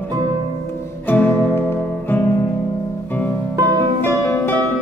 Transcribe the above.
(no speech)